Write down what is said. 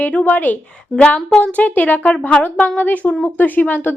বেরুবাড়ি গ্রাম পঞ্চায়েত এলাকার ভারত বাংলাদেশ উন্মুক্ত সীমান্ত।